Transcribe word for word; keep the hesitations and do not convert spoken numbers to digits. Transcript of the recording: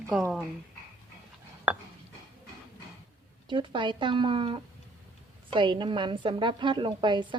ก่อน จุดไฟตั้งหม้อ ใส่น้ำมันสำหรับผัดลงไปสัก